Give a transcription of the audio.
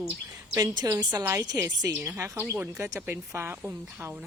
เป็นเชิงสไลด์เฉดสีนะคะ ข้างบนก็จะเป็นฟ้าอมเทา